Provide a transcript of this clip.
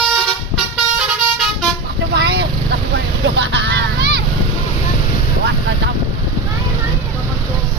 Wah, kacau.